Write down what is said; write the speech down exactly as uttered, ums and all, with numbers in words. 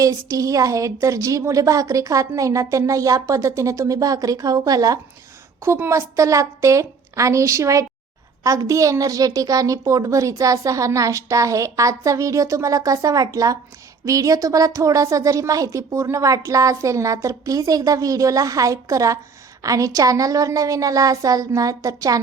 टेस्टीही आहे. तर जी मुले भाकरी खात नाही ना, त्यांना या पद्धतीने तुम्ही भाकरी खाऊ घाला, खूप मस्त लागते आणि शिवाय अगदी एनर्जेटिक आणि पोटभरीचा असा हा नाश्ता आहे. आजचा व्हिडिओ तुम्हाला कसा वाटला? व्हिडिओ तुम्हाला थोडासा जरी माहितीपूर्ण वाटला असेल ना, तर प्लीज एकदा व्हिडिओला हाईप करा आणि चॅनलवर नवीन आला असाल ना, तर चॅनल.